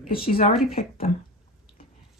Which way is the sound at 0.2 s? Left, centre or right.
Centre.